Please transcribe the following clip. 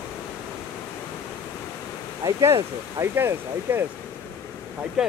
Ahí quédense, ahí quédense, ahí quédense. Ahí quédense.